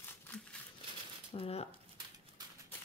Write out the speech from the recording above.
Voilà.